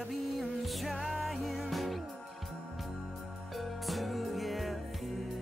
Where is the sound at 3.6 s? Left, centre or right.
Centre.